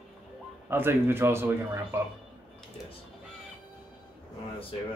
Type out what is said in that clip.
I'll take the control so we can wrap up. Yes. I want to save it.